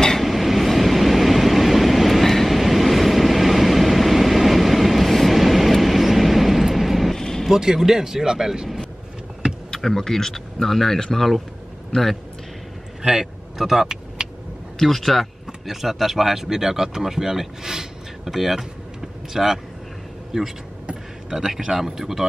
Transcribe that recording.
Potki joku denssi yläpellissä. En mä kiinnosta. Nää on näin, jos mä haluun. Näin. Hei, Just sä. Jos sä oot tässä vaiheessa video katsomassa vielä, niin mä tiedän, että sä just, tai et ehkä sä, mutta joku toinen.